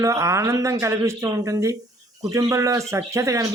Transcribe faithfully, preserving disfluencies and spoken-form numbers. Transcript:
ఆనందం కల్పిస్తూ ఉంటుంది. కుటుంబంలో సఖ్యత కనిపి.